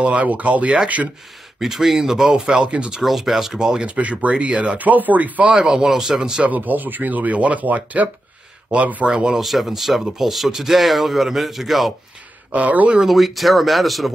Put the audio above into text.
And I will call the action between the Bow Falcons. It's girls basketball against Bishop Brady at 12:45 on 107.7 The Pulse, which means it'll be a 1 o'clock tip. We'll have it for you on 107.7 The Pulse. So today, I only have about a minute to go. Earlier in the week, Tara Madison of